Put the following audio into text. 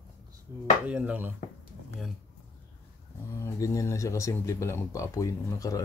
So ayan lang, no. Ayan. Ganyan lang siya kasimple pala magpaapoy nung nakaraan.